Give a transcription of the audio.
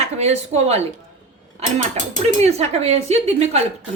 సగం వేసుకోవాలి అనమాట. ఇప్పుడు మేము సగం వేసి దీన్ని కలుపుతున్నాం.